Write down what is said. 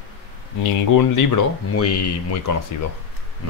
Ningún libro muy, muy conocido.